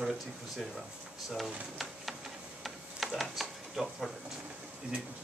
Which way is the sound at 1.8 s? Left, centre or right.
Centre.